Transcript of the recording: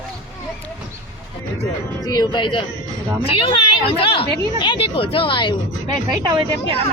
જીવભાઈ જો, જીવ આવ્યું જો. એ દીકુ જો આવ્યું. કઈ ઘટ્યા હોય તેમ કે.